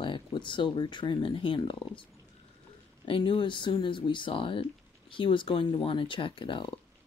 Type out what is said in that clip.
Black with silver trim and handles. I knew as soon as we saw it, he was going to want to check it out.